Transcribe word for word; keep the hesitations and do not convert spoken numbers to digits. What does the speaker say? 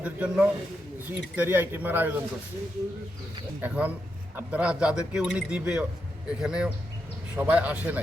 জন্য কিছু ইফতারি আইটেমের আয়োজন করছে। এখন আপনারা যাদেরকে উনি দিবে, এখানে সবাই আসে নাই।